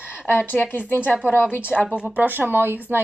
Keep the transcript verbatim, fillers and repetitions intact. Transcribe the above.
e, czy jakieś zdjęcia porobić, albo poproszę moich znajomych.